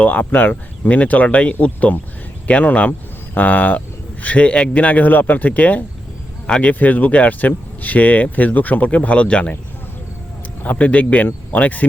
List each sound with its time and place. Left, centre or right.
0.0 s speech: left
10.6 s speech: left